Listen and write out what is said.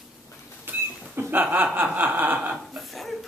Very